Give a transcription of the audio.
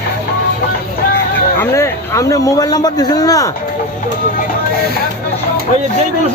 আপনি mobile number দিয়েছিলেন না? ওই যে কোনো।